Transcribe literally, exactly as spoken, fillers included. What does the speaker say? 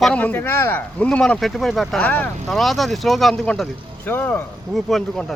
ముందు తినాలా? ముందు మనం పెట్టుబడి పెట్టాలి, తర్వాత అది స్లోగా అందుకుంటుంది. సో ఊపు అందుకుంటుంది.